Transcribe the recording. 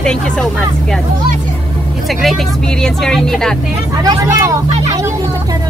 Thank you so much, God. It's a great experience here in Eilat. Ano mo? Anong YouTube channel?